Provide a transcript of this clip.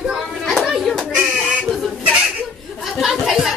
I thought your ring was a. I thought.